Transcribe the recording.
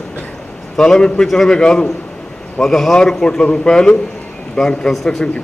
స్థలం ఇప్పించడమే కాదు, 16 కోట్ల రూపాయలు దాని కన్స్ట్రక్షన్కి.